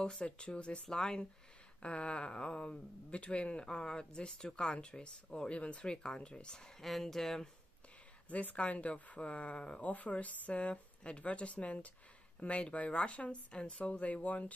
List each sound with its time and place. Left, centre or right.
0.1 s speech: centre
6.8 s speech: centre
8.3 s speech: left